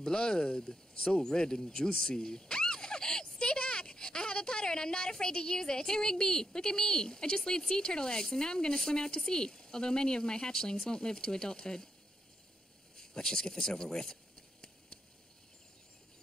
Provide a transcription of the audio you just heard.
Blood, so red and juicy. Stay back! I have a putter and I'm not afraid to use it. Hey, Rigby, look at me! I just laid sea turtle eggs and now I'm going to swim out to sea. Although many of my hatchlings won't live to adulthood. Let's just get this over with.